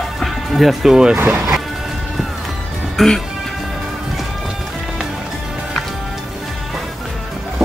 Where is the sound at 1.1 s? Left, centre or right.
Right.